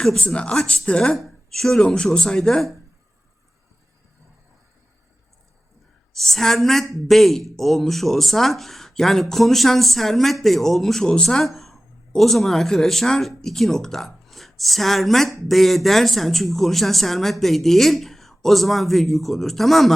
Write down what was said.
Kapısını açtı. Şöyle olmuş olsaydı Sermet Bey olmuş olsa, yani konuşan Sermet Bey olmuş olsa o zaman arkadaşlar iki nokta. Sermet Bey'e dersen, çünkü konuşan Sermet Bey değil, o zaman virgül konur. Tamam mı?